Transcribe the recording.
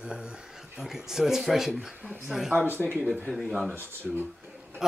Okay, so it's fresh and... Oh, sorry. I was thinking of Hinayanists who.